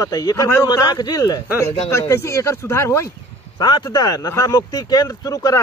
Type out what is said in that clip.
बताइए, एकर कोई मजाक जिन ले। हाँ। कैसे एकर सुधार होई? साथ दे, नशा मुक्ति केंद्र शुरू करा।